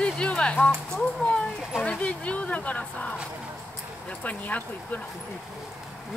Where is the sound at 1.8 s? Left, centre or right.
Left.